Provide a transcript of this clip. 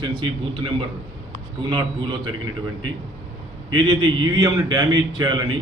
Booth number 202లో జరిగినటువంటి ఏదైతే ఈవీఎంను damage చేయాలని.